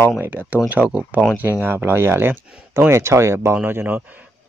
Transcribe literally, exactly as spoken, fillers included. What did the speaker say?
ပေါင်းမယ်ဗျ။သုံး ခြောက်ကိုပေါင်းခြင်းကဘယ်လောက်ရလဲ။သုံးရခြောက်ရပေါင်းတော့ကျွန်တော်